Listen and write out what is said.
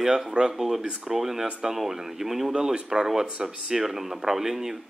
Боях враг был обескровлен и остановлен. Ему не удалось прорваться в северном направлении.